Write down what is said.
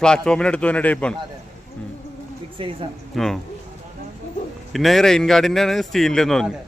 പ്ലാറ്റ്ഫോമിനടുത്ത് തന്നെ ടൈപ്പാണ്. ബിഗ് സൈസാണ്. പിന്നെ ഈ റെയിൻ ഗാർഡിന്റെ ആണ് സ്റ്റീലിലെന്ന് പറഞ്ഞു.